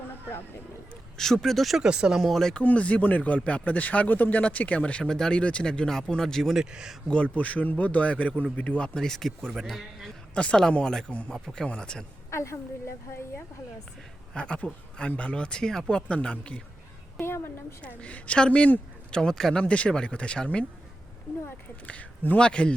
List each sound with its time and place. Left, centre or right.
0.1 s a sound: left
1.1 s speech: centre
2.3 s speech: centre
2.6 s speech: centre
6.6 s speech: centre
7.1 s speech: centre
10.3 s speech: centre
12.3 s a woman's voice: left
14.3 s speech: centre
16.0 s speech: centre
17.2 s a woman's voice: left
17.8 s speech: centre
21.8 s speech: left